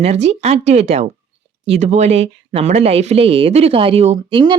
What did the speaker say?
Energy activate ആവും. ഇതുപോലെ നമ്മുടെ ലൈഫിലെ ഏതൊരു കാര്യവും ഇങ്ങനെ.